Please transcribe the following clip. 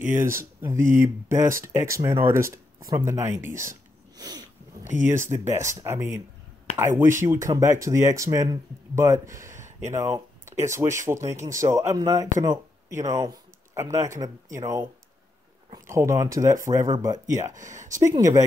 Is the best X-Men artist from the 90s. He is the best. I mean, I wish he would come back to the X-Men, but, you know, it's wishful thinking, so I'm not going to, you know, hold on to that forever, but yeah. Speaking of